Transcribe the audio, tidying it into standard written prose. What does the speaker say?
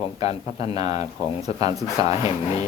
ของการพัฒนาของสถานศึกษาแห่งนี้